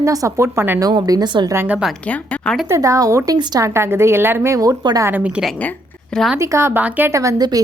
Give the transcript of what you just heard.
தான் சப்போர்ட் பண்ணணும் அப்படின்னு சொல்கிறாங்க பாக்கியா. அடுத்ததாக ஓட்டிங் ஸ்டார்ட் ஆகுது. எல்லாருமே ஓட் போட ஆரம்பிக்கிறாங்க. ராதிகா பாக்கியாட்ட வந்து.